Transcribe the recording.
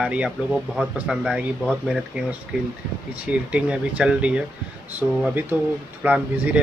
आ रही है, आप लोगों को बहुत पसंद आएगी। बहुत मेहनत की उसकी पीछे एडिटिंग अभी चल रही है। सो अभी तो थोड़ा हम बिज़ी।